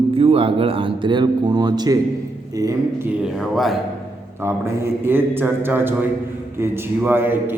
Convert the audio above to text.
ક્યુ આગળ આંતરેલ ખૂણો છે એમ કહેવાય. તો આપણે એ જ ચર્ચા જોઈ કે જીવાએ.